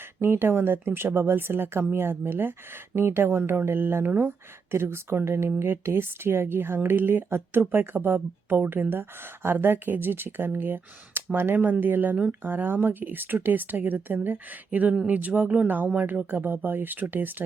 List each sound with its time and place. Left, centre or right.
0.2 s speech: right